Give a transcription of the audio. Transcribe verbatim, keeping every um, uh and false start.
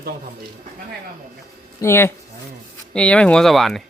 ต้องทำเอง มันให้มาหมดไหม นี่ไง นี่ยังไม่หัวสว่านนี่